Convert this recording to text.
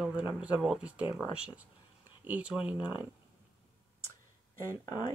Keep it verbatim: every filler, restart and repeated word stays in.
All the numbers of all these damn brushes. E twenty-nine. And I